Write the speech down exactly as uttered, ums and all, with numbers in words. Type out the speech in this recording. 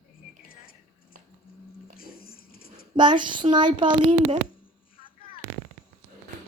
Ben şu sniper alayım da.